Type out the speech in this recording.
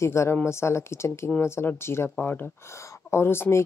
गरम मसाला, kitchen king मसाला और जीरा पाउडर। और उसमें।